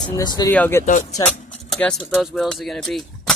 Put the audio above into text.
In this video, guess what those wheels are going to be.